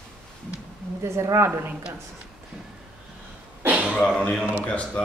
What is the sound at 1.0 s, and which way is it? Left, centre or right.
Speech, right.